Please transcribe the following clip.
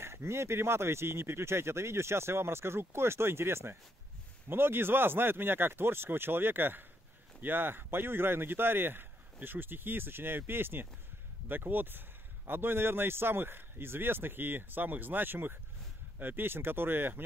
Не перематывайте и не переключайте это видео, сейчас я вам расскажу кое-что интересное. Многие из вас знают меня как творческого человека. Я пою, играю на гитаре, пишу стихи, сочиняю песни. Так вот, одной, наверное, из самых известных и самых значимых песен, которые мне